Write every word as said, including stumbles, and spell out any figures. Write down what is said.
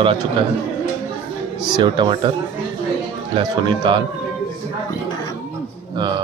आ चुका है सेव टमाटर, लहसुनी दाल।